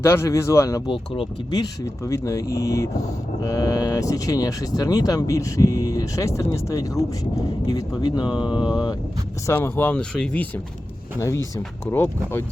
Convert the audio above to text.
Даже візуально блок коробки більше, відповідно, і січення шестерні там більше, і шестерні стоять грубші, і відповідно саме головне, що і 8 на 8 коробка.